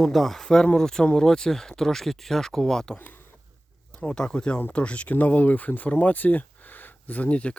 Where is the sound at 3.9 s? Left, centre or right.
Centre.